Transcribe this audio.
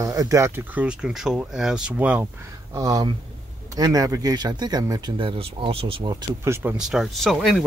Adaptive cruise control as well. And navigation. I think I mentioned that as also as well too. Push button start. So anyway.